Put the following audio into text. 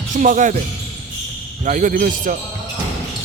슛 막아야 돼. 야, 이거 넣으면 진짜.